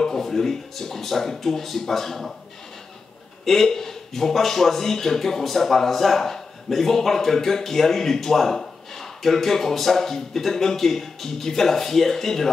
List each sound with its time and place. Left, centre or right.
0.0 s speech: centre
3.4 s speech: centre